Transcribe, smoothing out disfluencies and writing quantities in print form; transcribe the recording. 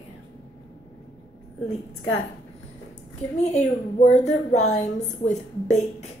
Leet, got it. Give me a word that rhymes with bake.